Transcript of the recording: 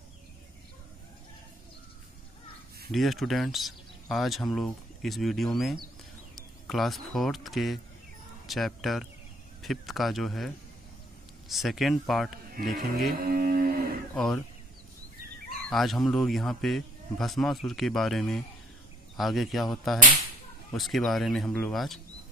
Dear students, आज हम लोग इस वीडियो में क्लास फोर्थ के चैप्टर फिफ्थ का जो है सेकेंड पार्ट देखेंगे। और आज हम लोग यहाँ पे भस्मासुर के बारे में आगे क्या होता है उसके बारे में हम लोग आज।